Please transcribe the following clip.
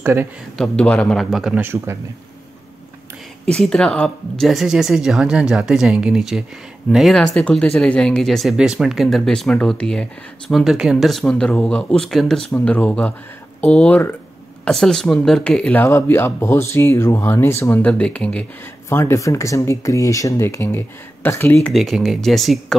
करें तो आप दोबारा मुराक़बा करना शुरू कर दें। इसी तरह आप जैसे जैसे जहाँ जहाँ जाते जाएंगे नीचे नए रास्ते खुलते चले जाएंगे। जैसे बेसमेंट के अंदर बेसमेंट होती है, समुंदर के अंदर समुंदर होगा, उसके अंदर समुंदर होगा, और असल समुंदर के अलावा भी आप बहुत सी रूहानी समुंदर देखेंगे, वहाँ डिफरेंट किस्म की क्रिएशन देखेंगे, तख्लीक देखेंगे। जैसी।